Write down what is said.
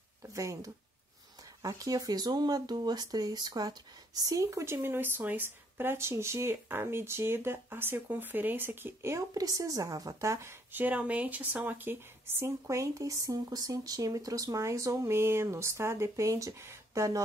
Tá vendo? Aqui eu fiz uma, duas, três, quatro, cinco diminuições para atingir a medida, a circunferência que eu precisava, tá? Geralmente são aqui 55 centímetros mais ou menos, tá? Depende da